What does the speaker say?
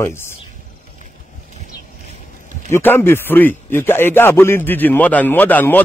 Noise. You can't be free. You ga abụli indigene more than.